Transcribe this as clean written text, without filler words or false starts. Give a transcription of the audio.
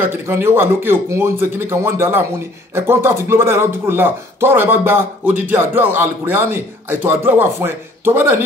Kìnìkan ni ó wà lókè òkun, ó ń ṣe kìnìkan, wọ́n ń dà láàmú ni. Ẹ contact Global Dahiratu Dhikrlahi. Tọrọ ẹ bá gba odidi àdúrà alukurani, ètò àdúrà wà fún ẹ tó bá dẹ̀ ní.